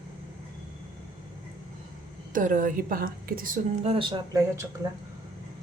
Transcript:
तर ही पहा किती सुंदर अशा आपल्या ह्या चकल्या.